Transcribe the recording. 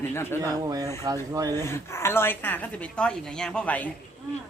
นี่นั่น ย่างว่าไหวขาสิลอยเลย ขาลอยค่ะก็จะไปต้ออีกอย่างย่างพ่อไหว